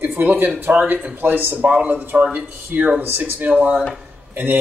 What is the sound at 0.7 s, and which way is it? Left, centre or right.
Speech, right.